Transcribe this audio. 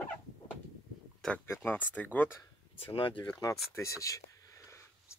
Так, 15-й год, цена 19 тысяч.